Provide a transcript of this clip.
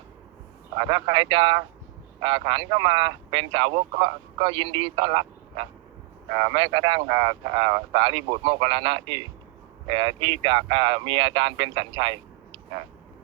ถ้าใครจะ ขันเข้ามาเป็นสาวกก็ยินดีต้อนรับนะ แม้กระทั่ง สารีบุตรโมคคัลลานะ ที่จากมีอาจารย์เป็นสัญชัยนะ